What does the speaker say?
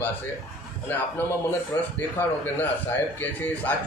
પાસે, અને આપનામાં મને ટ્રસ્ટ દેખાડો કે ના, સાહેબ કહે છે એ સાચું.